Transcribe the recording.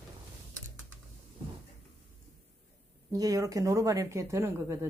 이게 이렇게 노루발 이렇게 드는 거거든.